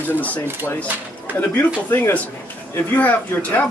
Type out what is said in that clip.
In the same place. And the beautiful thing is, if you have your tablet.